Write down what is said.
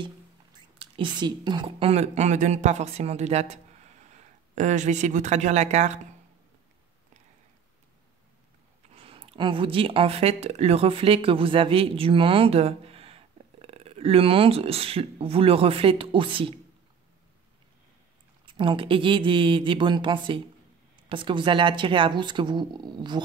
Ici, donc on me donne pas forcément de date. Je vais essayer de vous traduire la carte. On vous dit en fait le reflet que vous avez du monde, le monde vous le reflète aussi. Donc ayez des bonnes pensées parce que vous allez attirer à vous ce que vous